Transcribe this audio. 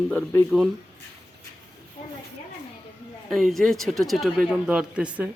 সুন্দর বেগুন, এই যে ছোট ছোট বেগুন ধরতেছে।